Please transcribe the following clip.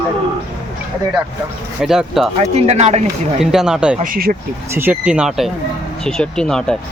এটা একটা। এটা একটা। আর তিনটা নাটে নিচ্ছি ভাই। তিনটা নাটায়। আর 66। 66 নাটায়, 66 নাটায়।